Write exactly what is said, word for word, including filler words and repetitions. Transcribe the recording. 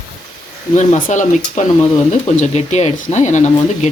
இந்த மாதிரி மசாலா மிக்ஸ் பண்ணும்போது வந்து கொஞ்சம் கெட்டியாகிடுச்சுன்னா, ஏன்னா நம்ம வந்து.